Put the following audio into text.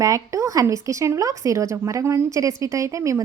Back to Hanvi's Kitchen Vlogs. ఈరోజు మరొక మంచి రెసిపీతో అయితే మేము